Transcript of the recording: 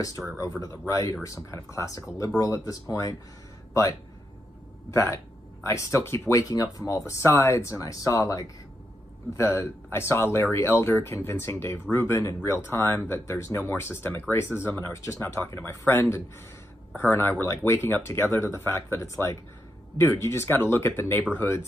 Or over to the right or some kind of classical liberal at this point, but that I still keep waking up from all the sides. And I saw Larry Elder convincing Dave Rubin in real time that there's no more systemic racism. And I was just now talking to my friend, and her and I were like waking up together to the fact that it's like, dude, you just got to look at the neighborhoods.